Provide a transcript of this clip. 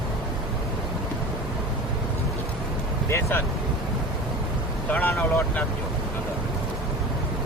બેસન, ચણાનો લોટ નાખજો અંદર.